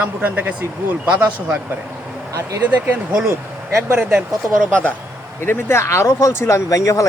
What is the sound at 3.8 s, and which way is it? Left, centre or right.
Speech, right.